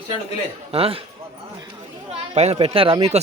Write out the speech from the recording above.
ఆ? పైన పెట్టినారా మీకు?